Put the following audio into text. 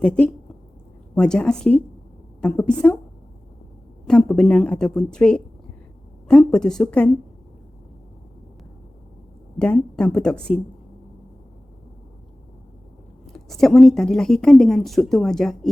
Estetik, wajah asli, tanpa pisau, tanpa benang ataupun thread, tanpa tusukan dan tanpa toksin. Setiap wanita dilahirkan dengan struktur wajah.